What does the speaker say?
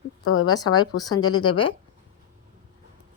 তো এবার সবাই পুষ্পাঞ্জলি দেবে।